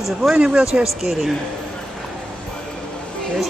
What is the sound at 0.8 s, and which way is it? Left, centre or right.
Speech, centre.